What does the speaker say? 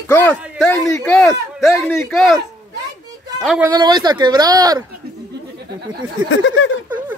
¡Técnicos! ¡Técnicos! ¡Agua, no lo vais a quebrar!